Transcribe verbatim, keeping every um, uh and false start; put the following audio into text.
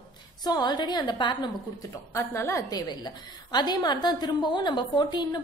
So already அந்த பேர் நம்ம கொடுத்துட்டோம், அதனால அது தேவையில்லை. அதே மாதிரி தான் திரும்பவும் நம்ம ஃபோர்டீன்னு.